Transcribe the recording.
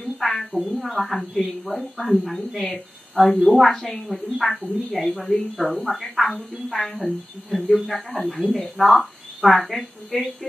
Chúng ta cũng là hành thiền với một cái hình ảnh đẹp ở giữa hoa sen, và chúng ta cũng như vậy và liên tưởng và cái tâm của chúng ta hình dung ra cái hình ảnh đẹp đó và cái.